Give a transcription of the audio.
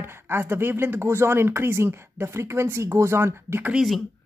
As the wavelength goes on increasing, the frequency goes on decreasing.